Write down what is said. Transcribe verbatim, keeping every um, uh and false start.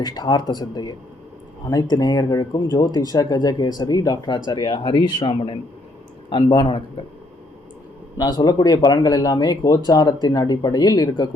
இஷ்டார்த்த சித்தையே. அனைத்து நேயர்களுக்கும் ஜோதிஷ கஜகேசரி டாக்டர் ஆச்சாரியா ஹரீஷ் ராமனின் அன்பான வணக்கங்கள். நான் சொல்லக்கூடிய பலன்கள் எல்லாமே கோச்சாரத்தின் அடிப்படையில் இருக்கக்கூடிய.